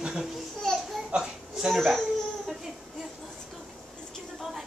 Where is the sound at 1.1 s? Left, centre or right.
Centre.